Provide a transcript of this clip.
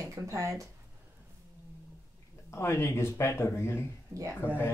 Compared? I think it's better, really. Yeah. Compared.